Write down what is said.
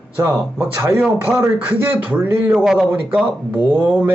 자, 막 자유형 팔을 크게 돌리려고 하다 보니까 몸의